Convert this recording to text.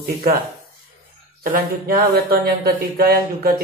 3. Selanjutnya weton yang ketiga yang juga